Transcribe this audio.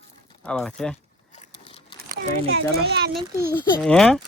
આવા છે. કઈ નહીં, ચાલો. નથી. હે.